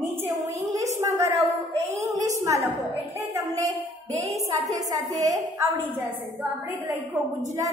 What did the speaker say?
નીચે હું ઇંગ્લિશમાં કરાવું એ ઇંગ્લિશમાં લખો, એટલે તમને બે સાથે સાથે આવડી જશે. તો આપણે લખો ગુજરાત.